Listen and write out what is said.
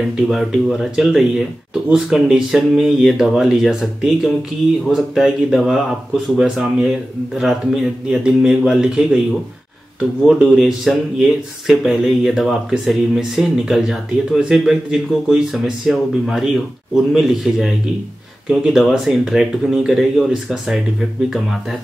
Antibiotic वगैरह चल रही है, तो उस कंडीशन में ये दवा ली जा सकती है, क्योंकि हो सकता है कि दवा आपको सुबह शाम या रात में या दिन में एक बार लिखी गई हो, तो वो ड्यूरेशन ये से पहले ये दवा आपके शरीर में से निकल जाती है। तो ऐसे व्यक्ति जिनको कोई समस्या हो, बीमारी हो, उनमें लिखी जाएगी, क्योंकि दवा से इंटरेक्ट भी नहीं करेगी और इसका साइड इफेक्ट भी कम आता है।